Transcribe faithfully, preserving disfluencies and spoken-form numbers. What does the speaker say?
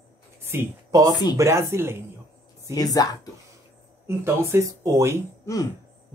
Sí, pop Sim. Brasileño. Sí? Exato. Entonces, hoy Hum.